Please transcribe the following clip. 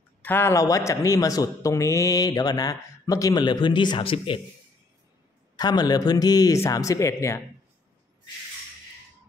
ถ้าเราวัดจากนี่มาสุดตรงนี้เดี๋ยวกันนะเมื่อกี้มันเหลือพื้นที่31ถ้ามันเหลือพื้นที่31เนี่ย